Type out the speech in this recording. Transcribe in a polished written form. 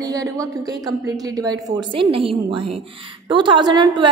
Year हुआ क्योंकि ये कम्प्लीटली डिवाइड 4 से नहीं हुआ है। 2012।